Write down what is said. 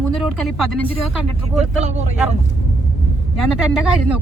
3 രൂപ കൊടുക്കാൽ 15 രൂപ കണ്ടക്ടർ കൊടുത്ത് ഇറങ്ങും. ഞാൻ എന്നിട്ട് എന്റെ കാര്യം നോക്കും.